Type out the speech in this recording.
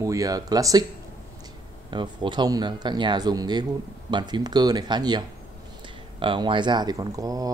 Mùi classic phổ thông là các nhà dùng cái hút bàn phím cơ này khá nhiều. Ngoài ra thì còn có.